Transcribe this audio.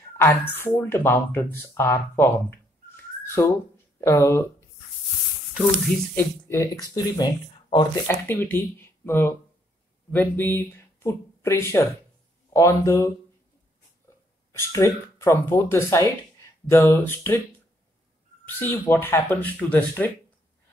and fold mountains are formed. So through this experiment or the activity, when we put pressure on the strip from both the side, the strip, see what happens to the strip.